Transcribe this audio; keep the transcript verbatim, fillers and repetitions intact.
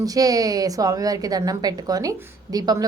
నుంచే స్వామివారికి దండం పెట్టుకొని దీపంలో.